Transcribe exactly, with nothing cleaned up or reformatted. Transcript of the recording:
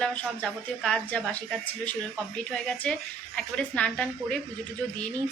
সব যাবতীয় কাজ যা বাসি কাজ ছিল সেগুলো কমপ্লিট হয়ে গেছে। একেবারে স্নান টান করে পুজো টুজো দিয়ে নিয়েছি।